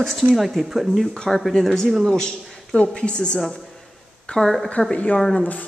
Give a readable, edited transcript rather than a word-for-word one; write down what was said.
Looks to me like they put new carpet in. There's even little pieces of carpet yarn on the